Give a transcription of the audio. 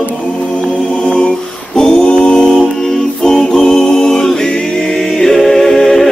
Umfungulie.